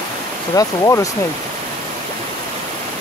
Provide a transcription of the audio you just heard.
So that's a water snake.